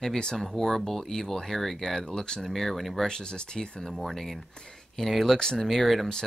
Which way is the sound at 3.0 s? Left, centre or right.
Centre.